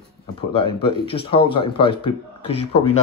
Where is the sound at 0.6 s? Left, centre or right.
Centre.